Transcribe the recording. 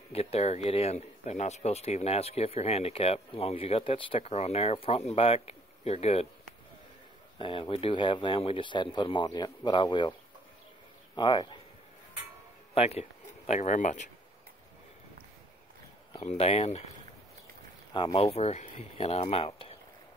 Get there, get in. They're not supposed to even ask you if you're handicapped. As long as you got that sticker on there, front and back, you're good. And we do have them. We just hadn't put them on yet, but I will. All right. Thank you. Thank you very much. I'm Dan. I'm over and I'm out.